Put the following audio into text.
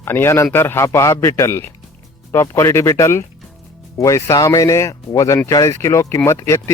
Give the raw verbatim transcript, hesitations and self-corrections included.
आणि यानंतर हा पहा beetle, top quality beetle, वय सहा महिने, वजन चाळीस किलो, किंमत एकतीस.